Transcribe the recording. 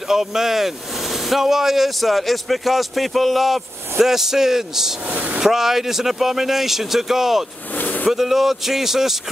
Of men. Now, why is that? It's because people love their sins. Pride is an abomination to God. But the Lord Jesus